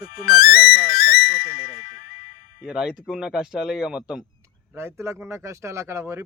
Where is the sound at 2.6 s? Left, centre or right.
Centre.